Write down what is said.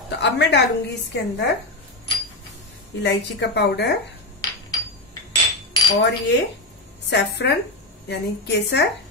तो अब मैं डालूंगी इसके अंदर इलायची का पाउडर और ये सैफरन यानी केसर।